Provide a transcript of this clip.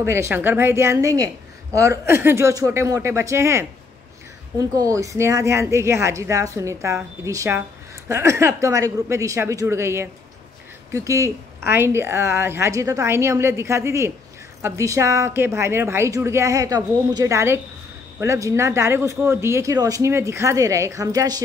मेरे शंकर भाई ध्यान देंगे, और जो छोटे मोटे बच्चे हैं उनको स्नेहा ध्यान देगी, हाजिदा, सुनीता, दिशा। अब तो हमारे ग्रुप में दिशा भी जुड़ गई है, क्योंकि हाजिदा तो आईनी अमले दिखाती थी, अब दिशा के भाई, मेरा भाई जुड़ गया है, तो अब वो मुझे डायरेक्ट मतलब जितना डायरेक्ट उसको दिए की रोशनी में दिखा दे रहा है। एक हमजा।